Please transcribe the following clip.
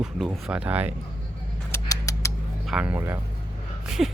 ดูฝาท้าย พังหมดแล้ว